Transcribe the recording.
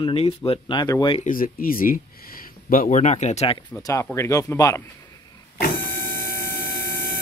Underneath, but neither way is it easy. But we're not going to attack it from the top. We're going to go from the bottom.